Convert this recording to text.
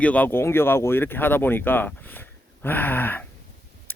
옮겨가고 옮겨가고 이렇게 하다 보니까.